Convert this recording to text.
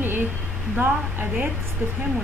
إيه؟ ضع أداة استفهام.